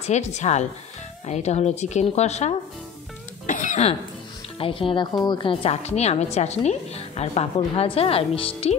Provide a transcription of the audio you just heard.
মাছের ঝাল, আর এটা হলো চিকেন কষা। আর এখানে দেখো, এখানে চাটনি, আমের চাটনি আর পাঁপড় ভাজা আর মিষ্টি।